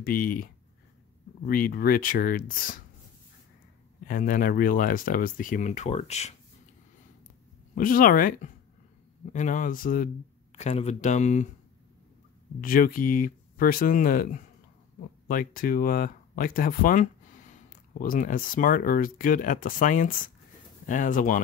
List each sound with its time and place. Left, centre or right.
0.0 s speech: left
1.5 s speech: left
4.1 s speech: left
7.7 s speech: left
12.5 s speech: left